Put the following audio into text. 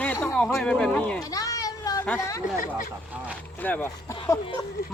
ต้องเอาห้อยไปแบบนี้ไง ไม่ได้ ฮะไม่ได้ปะ ไม่ได้ปะ